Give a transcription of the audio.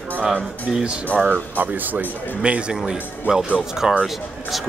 These are obviously amazingly well-built cars.